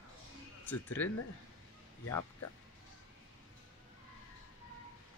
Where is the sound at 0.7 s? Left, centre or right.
Centre.